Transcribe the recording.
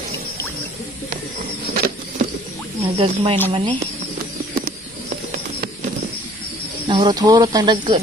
Nagagmay naman eh. Nahurot-hurot ang dagko.